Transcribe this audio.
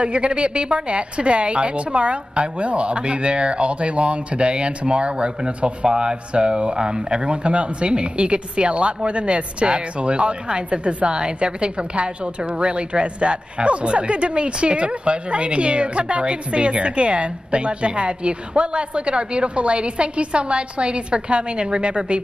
You're going to be at B. Barnett today and tomorrow? I will. I'll be there all day long today and tomorrow. We're open until 5, so everyone come out and see me. You get to see a lot more than this, too. Absolutely. All kinds of designs, everything from casual to really dressed up. Absolutely. So good to meet you. It's a pleasure meeting you. Come back and see us again. We'd love to have you. One last look at our beautiful ladies. Thank you so much, ladies, for coming. And remember, B.